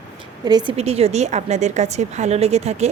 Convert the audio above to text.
রেসিপিটি যদি আপনাদের কাছে ভালো লেগে থাকে।